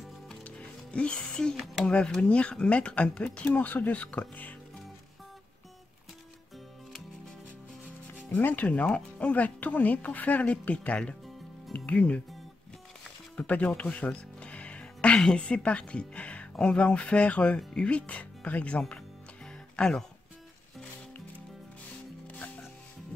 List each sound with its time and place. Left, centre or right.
0.9 s speech: centre
8.3 s speech: left
13.4 s speech: centre
22.3 s music: left